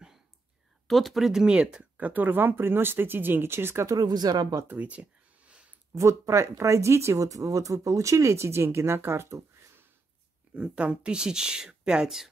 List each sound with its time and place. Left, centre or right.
0.8 s speech: centre
1.4 s speech: centre
2.0 s speech: right
4.6 s a sound: right
5.9 s speech: right
10.5 s speech: right